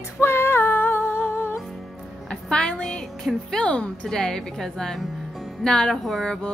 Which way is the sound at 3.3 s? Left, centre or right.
Centre.